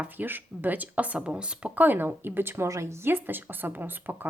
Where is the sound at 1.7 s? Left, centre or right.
Right.